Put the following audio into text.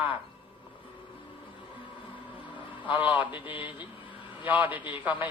าก เอาหลอดดีๆ ย่อดีๆ ก็ไม่